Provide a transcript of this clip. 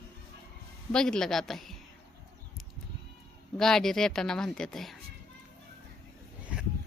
बघितलं का आता हे गाडी रेटाना म्हणते ते.